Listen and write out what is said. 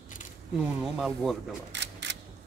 Nu un om al vorbelor.